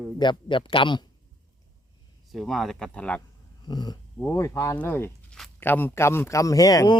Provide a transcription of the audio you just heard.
แบบกำ ซื้อมาจากกันทรลักษ์ โอ้ยผ่านเลย กำแห้ง